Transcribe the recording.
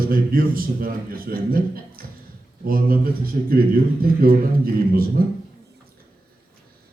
Yazmayı biliyor musun falan diye söylediler. O anlamda teşekkür ediyorum. Peki oradan gireyim o zaman.